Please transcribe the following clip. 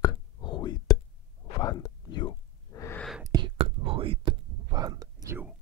groet van jou. Ik groet van jou.